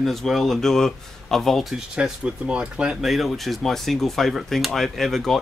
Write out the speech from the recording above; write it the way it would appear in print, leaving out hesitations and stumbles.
As well, and do a voltage test with my Clampmeter, which is my single favorite thing I've ever got